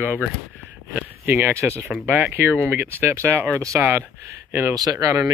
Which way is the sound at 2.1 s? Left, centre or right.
Right.